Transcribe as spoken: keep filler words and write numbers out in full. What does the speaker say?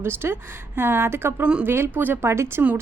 முடிச்சுட்டு அதுக்கப்புறம் வேல் பூஜை படித்து முடிச்சு.